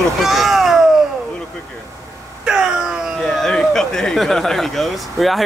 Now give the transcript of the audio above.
Little quicker. A little quicker. Yeah, there you go. There he goes. There he goes. We're out here.